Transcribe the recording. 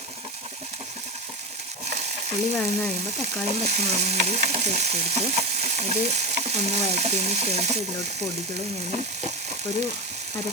ഉള്ളി വഴന്ന് കഴിയുമ്പോൾ തക്കാളിയും പച്ചമുളകും കൂടി ചേർത്ത് കൊടുത്തു. ഇത് ഒന്ന് വഴറ്റിയതിന് ശേഷം ഇതിലോട്ട് പൊടികൾ ഞാൻ ഒരു അര